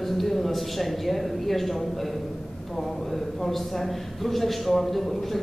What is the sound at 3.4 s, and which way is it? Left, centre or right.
A man's voice, centre.